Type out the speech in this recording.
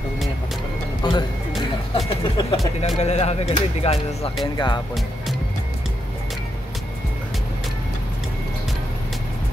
Tinanggal na namin kasi hindi kasi sasakyan kahapon.